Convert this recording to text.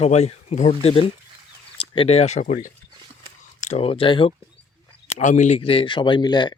সবাই ভোট দেবেন, এটাই আশা করি। তো যাই হোক, আওয়ামী লীগ রে সবাই মিলে।